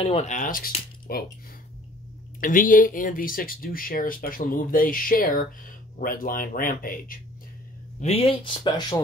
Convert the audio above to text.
Anyone asks, whoa, V8 and V6 do share a special move. They share Redline Rampage. V8 special